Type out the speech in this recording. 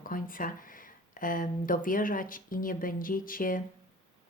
Końca dowierzać i nie będziecie.